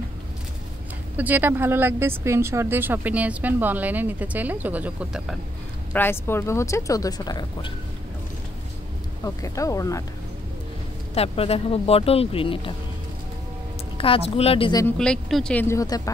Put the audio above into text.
তো যেটা ভালো লাগবে স্ক্রিনশট দিয়ে শপে নিয়ে আসবেন বা অনলাইনে নিতে চাইলে যোগাযোগ করতে পারেন। প্রাইস পড়বে হচ্ছে 1400 টাকা করে। ওকে, এটা ওড়নাটা। তারপর দেখাবো বটল গ্রিন। এটা কাজগুলো ডিজাইনগুলো একটু চেঞ্জ হতে পারে।